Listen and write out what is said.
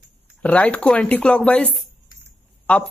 Right को anti clockwise, up.